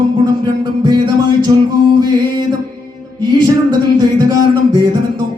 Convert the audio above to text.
ഗുണം രണ്ടും ഭേദമായി ചൊൽവൂ വേദം. ഈശനുണ്ടതിൽ ദ്വൈത കാരണം ഭേദമെന്നോ.